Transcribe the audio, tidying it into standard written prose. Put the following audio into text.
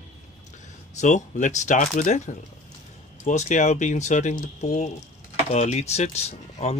So let's start with it. Firstly, I will be inserting the four lead sets on